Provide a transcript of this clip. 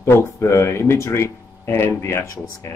both the imagery and the actual scan.